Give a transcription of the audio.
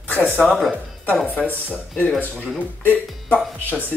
Très simple, talon fesse, élévation genou et pas chassé.